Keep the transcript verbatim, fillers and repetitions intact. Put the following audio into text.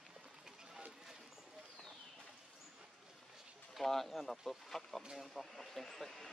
ខ្លាចដល់ពើផឹកក៏មានសោះអត់ចេញតិច។